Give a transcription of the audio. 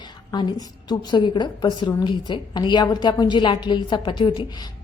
आणि तूप सगळीकडं पसरवून घ्यायचे आणि यावरती आपण जी लाटलेली चपाती होती.